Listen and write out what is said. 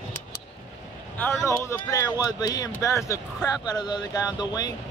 I don't know who the player was, but he embarrassed the crap out of the other guy on the wing.